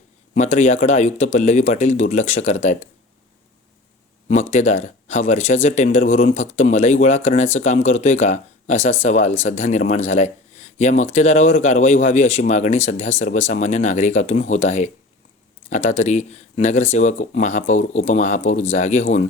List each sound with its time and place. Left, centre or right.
0.3 s speech: left
4.3 s speech: left